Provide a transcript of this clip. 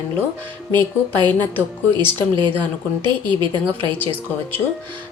మీకు పైన తొక్కు ఇష్టం లేదు అనుకుంటే ఈ విధంగా ఫ్రై చేసుకోవచ్చు.